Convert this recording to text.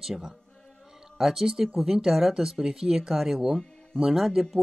Ceva. Aceste cuvinte arată spre fiecare om mânat de